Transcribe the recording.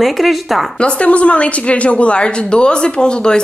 Nem acreditar. Nós temos uma lente grande angular de 12.2